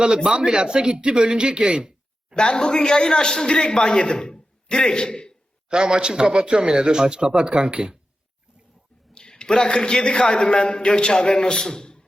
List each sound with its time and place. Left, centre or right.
0.4 s speech: right
2.3 s a man's voice: left
5.6 s speech: right
9.1 s a man's voice: left